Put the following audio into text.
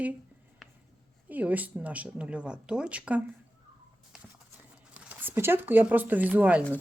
І ось наша нульова точка. Спочатку я просто візуально.